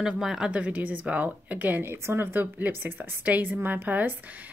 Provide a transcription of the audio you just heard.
One of my other videos as well. Again, it's one of the lipsticks that stays in my purse.